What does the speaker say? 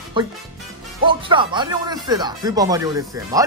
はい。お、来た、マリオオデッセイだ。スーパーマリオオデッセイ、マ